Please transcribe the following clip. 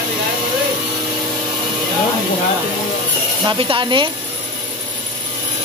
Mapita ne?